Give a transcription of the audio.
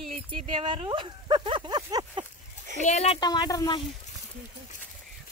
लीची देवारू। लेला टमाटर नहीं।